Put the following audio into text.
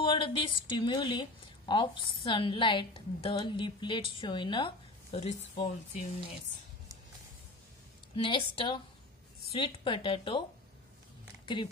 Toward the stimuli of sunlight, the leaflet showing a responsiveness. Next, sweet potato.